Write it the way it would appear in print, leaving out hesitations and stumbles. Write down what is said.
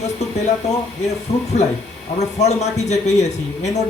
વસ્તુ પહેલાં તો એ ફ્રૂટ ફ્લાય, આપણે ફળ માખી જે કહીએ છીએ, એનો.